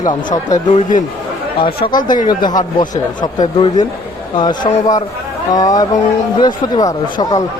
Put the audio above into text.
সপ্তাহে 2 দিন সকাল থেকে কিন্তু হাট বসে, সপ্তাহে 2 দিন, সোমবার এবং বৃহস্পতিবার সকাল।